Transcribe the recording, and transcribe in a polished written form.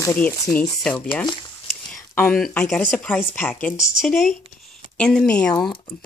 Everybody, it's me, Sylvia. I got a surprise package today in the mail.